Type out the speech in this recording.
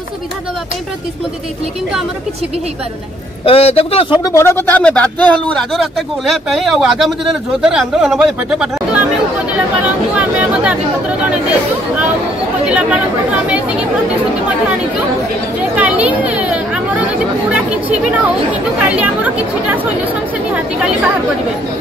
ସୁବିଧା ଦେବା ପାଇଁ ପ୍ରତିଶ୍ରୁତି ଦେଇଥିଲେ, କିନ୍ତୁ ଆମର କିଛି ବି ହେଇପାରୁନାହିଁ। ଦେଖୁଥିଲ, ସବୁଠୁ ବଡ଼ କଥା, ଆମେ ବାଧ୍ୟ ହେଲୁ ରାଜରାସ୍ତାକୁ ଓହ୍ଲାଇବା ପାଇଁ। ଆଉ ଆଗାମୀ ଦିନରେ ଜୋରଦାର ଆନ୍ଦୋଳନ ହେବ ଏ ପେଟ ପାଟଣା। ଆମେ ଉପଜିଲ୍ଲାପାଳଙ୍କୁ ଆମେ ଆମ ଦାବିପତ୍ର ଜଣାଇ ଦେଇଛୁ, ଆଉ ଉପଜିଲ୍ଲାପାଳଙ୍କଠୁ ଆମେ ଏତିକି ପ୍ରତିଶ୍ରୁତି ମଧ୍ୟ ଆଣିଛୁ ଯେ କାଲି ଆମର ଯଦି ପୁରା କିଛି ବି ନ ହଉ, କିନ୍ତୁ କାଲି ଆମର କିଛିଟା ସଲ୍ୟୁସନ ସେ ନିହାତି କାଲି ବାହାର କରିବେ।